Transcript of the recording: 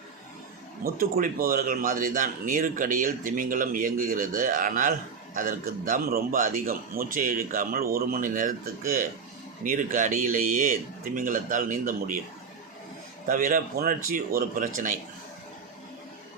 முத்துக்குளிப்பவர்கள் மாதிரி தான் நீருக்கடியில் திமிங்கலம் இயங்குகிறது. ஆனால் அதற்கு தம் ரொம்ப அதிகம். மூச்சை இழுக்காமல் ஒரு மணி நேரத்துக்கு நீருக்கு அடியிலேயே திமிங்கலத்தால் நீந்த முடியும். தவிர புணர்ச்சி ஒரு பிரச்சனை.